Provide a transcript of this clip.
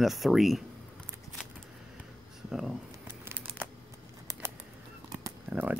A 3. So I know I